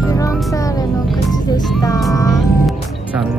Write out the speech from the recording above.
フロンターレの勝ちでした。残。